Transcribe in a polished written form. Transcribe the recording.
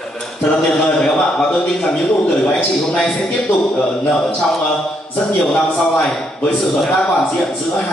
Thật là tuyệt vời phải không ạ? Và tôi tin rằng những nụ cười của anh chị hôm nay sẽ tiếp tục nở trong rất nhiều năm sau này với sự hợp tác toàn diện giữa.